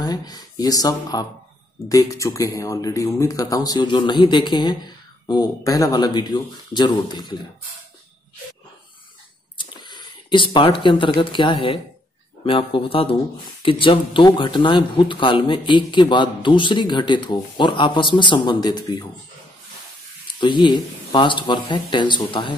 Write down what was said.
है, ये सब आप देख चुके हैं ऑलरेडी। उम्मीद करता हूं जो नहीं देखे हैं वो पहला वाला वीडियो जरूर देख लें। इस पार्ट के अंतर्गत क्या है मैं आपको बता दूं कि जब दो घटनाएं भूतकाल में एक के बाद दूसरी घटित हो और आपस में संबंधित भी हो तो ये past perfect tense होता है।